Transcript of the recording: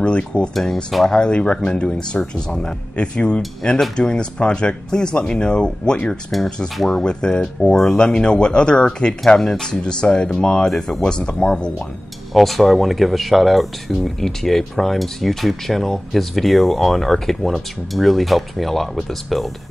Really cool things, so I highly recommend doing searches on that. If you end up doing this project, please let me know what your experiences were with it, or let me know what other arcade cabinets you decided to mod if it wasn't the Marvel one. Also, I want to give a shout out to ETA Prime's YouTube channel. His video on Arcade1Ups really helped me a lot with this build.